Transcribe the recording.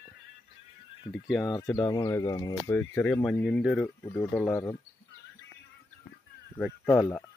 Idukki arch ഡാമാണ് കാണുന്നത്. അപ്പോൾ ചെറിയ മഞ്ഞിന്റെ ഒരു ബുദ്ധിമുട്ടുള്ള കാരണം വ്യക്തമല്ല.